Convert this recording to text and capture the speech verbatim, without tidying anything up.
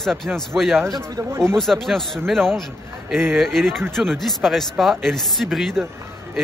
Sapiens voyage, Homo sapiens se mélange et, et les cultures ne disparaissent pas, elles s'hybrident.